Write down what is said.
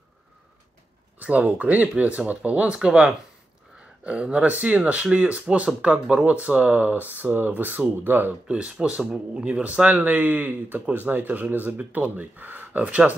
Слава Украине, привет всем от Полонского. На России нашли способ, как бороться с ВСУ, да, то есть способ универсальный, такой, знаете, железобетонный. В частности,